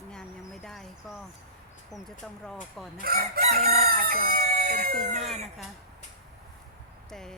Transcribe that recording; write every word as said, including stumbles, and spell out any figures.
งานยังไม่ได้ก็ คงจะต้องรอก่อนนะคะ ไม่แน่อาจจะเป็นปีหน้านะคะ แต่